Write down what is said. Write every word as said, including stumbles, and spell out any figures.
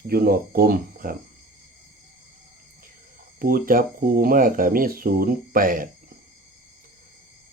อยู่นอกกลมครับ ปูจับคู่มากก็มีศูนย์แปด